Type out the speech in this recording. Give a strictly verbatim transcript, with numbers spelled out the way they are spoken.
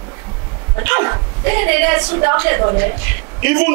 တဲ့နေတဲ့ဆုတောင်းတဲ့တော့လေ Even.